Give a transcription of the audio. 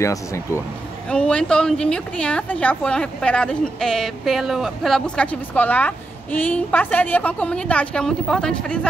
Crianças em torno? O entorno de 1.000 crianças já foram recuperadas pela Busca Ativa Escolar e em parceria com a comunidade, que é muito importante frisar.